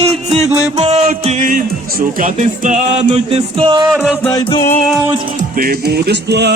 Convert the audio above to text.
Річці глибокій, шукати стануть, не скоро знайдуть, ти будеш плакати.